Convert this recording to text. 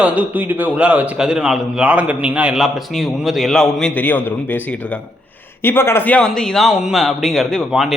வந்து தூக்கிட்டு போய் உள்ளார வச்சு கதிர் நாலு லாடம் கட்டினீங்கன்னா எல்லா பிரச்சனையும் உண்மை, எல்லா உண்மையும் தெரிய வந்துடும்னு பேசிக்கிட்டு இருக்காங்க. இப்போ கடைசியாக வந்து இதான் உண்மை அப்படிங்கிறது இப்போ பாண்டியன்.